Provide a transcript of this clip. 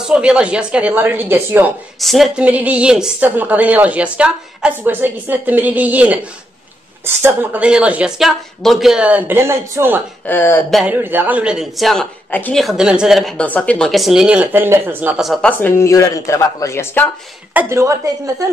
Sauvé la JSK di la relégation, snat temliliyin, setta tneqḍin i la JSK. Aseggas-agi snat temliliyin, setta tneqḍin i la JSK. Donc, bla ma nettu Bahlul daɣen, ula d netta akken ixeddem netta d Rabeḥ Ben Ṣafi. Donc, ad sen-nini tanemmirt-nsen aṭas, aṭas, même imyuraren n terbaɛt n la JSK. Ad d-nuɣal aytmaten.